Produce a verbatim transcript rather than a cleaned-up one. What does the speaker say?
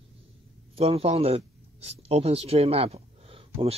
官方的 OpenStreetMap，我们。